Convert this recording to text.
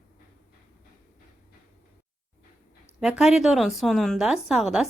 Və koridorun sonunda sağda.